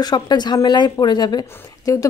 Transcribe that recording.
সবটা ঝামেলায় পড়ে যাবে। যেহেতু।